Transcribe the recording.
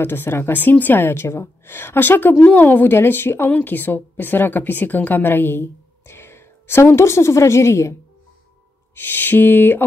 Săraca, simțea ea ceva. Așa că nu au avut de ales și au închis-o pe săraca pisică în camera ei. S-au întors în sufragerie și au